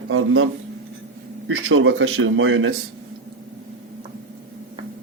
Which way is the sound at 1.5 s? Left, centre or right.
Right.